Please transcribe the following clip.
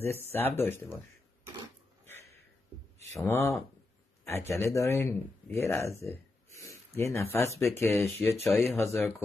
صبر داشته باش. شما عجله دارین، یه لحظه یه نفس بکش، یه چایی حاضر.